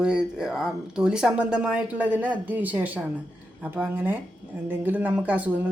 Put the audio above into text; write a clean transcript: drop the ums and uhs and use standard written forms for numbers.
തൊലി സംബന്ധമായിട്ടുള്ളതിന് അതിവിശേഷമാണ്. അപ്പോൾ അങ്ങനെ എന്തെങ്കിലും നമുക്ക് അസുഖങ്ങൾ.